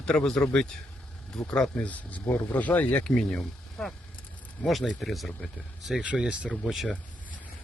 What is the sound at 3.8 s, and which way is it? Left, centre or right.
Speech, centre.